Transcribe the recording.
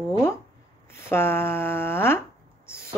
فا.